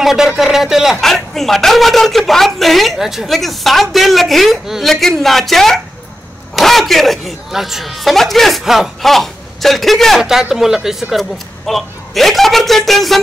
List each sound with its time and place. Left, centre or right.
0.0 s speech: centre
10.2 s speech: centre